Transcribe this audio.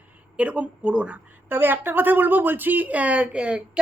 এরকম করো না। তবে একটা কথা বলবো, বলছি।